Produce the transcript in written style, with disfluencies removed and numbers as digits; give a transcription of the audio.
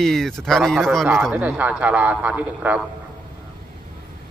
สถานีนครปฐม ในชานชาลาทางที่1ครับ